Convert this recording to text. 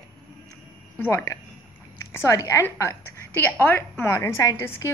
water, sorry, and earth. ठीक है, और मॉडर्न साइंटिस्ट के।